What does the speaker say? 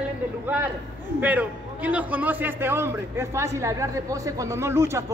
Del lugar. Pero, ¿quién nos conoce a este hombre? Es fácil hablar de pose cuando no luchas por